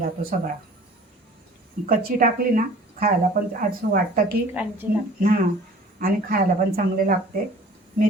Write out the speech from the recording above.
जातो सगळा. कच्ची टाकली ना खायला पण असं वाटतं की क्रंची. हां, आणि खायला पण चांगले लागते.